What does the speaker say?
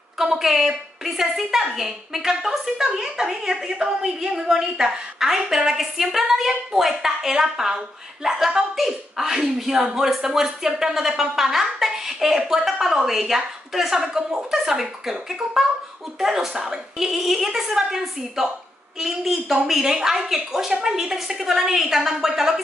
Como que princesita bien. Me encantó, sí, está bien, está bien. Ella estaba muy bien, muy bonita. Ay, pero la que siempre anda bien puesta es la Pau. La Pau Tif. Ay, mi amor, esta mujer siempre anda de pampanante, puesta para lo bella. Ustedes saben cómo, ustedes saben que lo que con Pau, ustedes lo saben. Y este Sebastiancito, lindito, miren. Ay, qué cosa más linda. Yo sé que todas las nenitas andan vuelta loca.